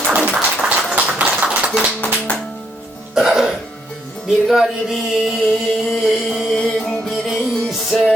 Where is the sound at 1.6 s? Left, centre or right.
Right.